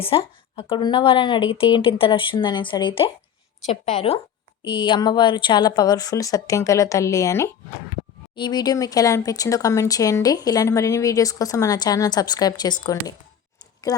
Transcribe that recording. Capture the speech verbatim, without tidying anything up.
అక్కడ ఉన్న వాళ్ళని అడిగితే ఏంటి ఇంత రష్ ఉందనేసి అడిగితే చెప్పారు, ఈ అమ్మవారు చాలా పవర్ఫుల్ సత్యంకల తల్లి అని. ఈ వీడియో మీకు ఎలా అనిపించిందో కామెంట్ చేయండి. ఇలాంటి మరిన్ని వీడియోస్ కోసం మన ఛానల్ సబ్స్క్రైబ్ చేసుకోండి. ఇక్కడ.